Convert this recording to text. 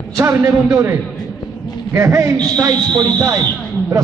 Czarne mundury. Geheimstaatspolizei.